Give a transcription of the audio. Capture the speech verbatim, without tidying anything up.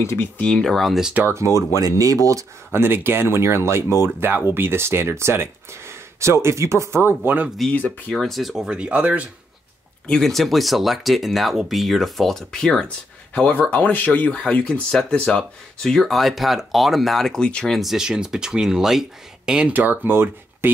To be themed around this dark mode when enabled, and then again when you're in light mode, that will be the standard setting. So if you prefer one of these appearances over the others, you can simply select it and that will be your default appearance. However, I wanna show you how you can set this up so your iPad automatically transitions between light and dark mode.